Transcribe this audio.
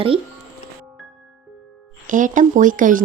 ഏട്ടൻ പോയി കഴിഞ്ഞു.